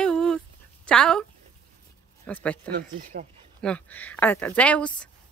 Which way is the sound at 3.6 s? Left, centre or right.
Centre.